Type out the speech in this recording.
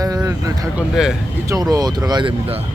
탈 건데 이쪽으로 들어가야 됩니다.